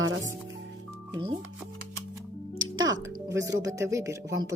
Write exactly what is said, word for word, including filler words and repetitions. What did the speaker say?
Зараз. Ні? Так, ви зробите вибір, вам.